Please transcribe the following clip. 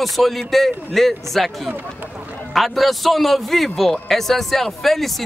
Consolider les acquis. Adressons nos vives et sincères félicitations.